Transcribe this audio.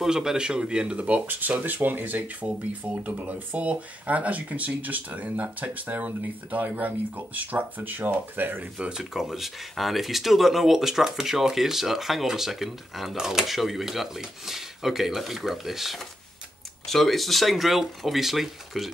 Suppose I better show you the end of the box. So this one is H4B4004, and as you can see just in that text there underneath the diagram, you've got the Stratford Shark there in inverted commas. And if you still don't know what the Stratford Shark is, hang on a second and I will show you exactly. Okay, let me grab this. So it's the same drill, obviously, because